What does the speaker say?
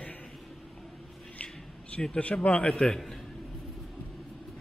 Siitä se vaan etenee.